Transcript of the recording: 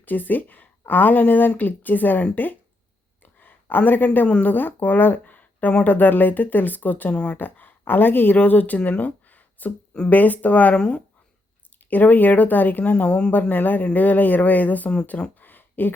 చేసి ఆల్ అనేదాన్ని క్లిక్ చేశారంటే అందరికంటే ముందుగా కోలార్ టమాటా ధరలు అయితే తెలుసుకోవచ్చు అనమాట. అలాగే ఈరోజు వచ్చిందను బేస్తవారము 27వ తారీఖున నవంబర్ నెల 2025 సంవత్సరం. ఈ.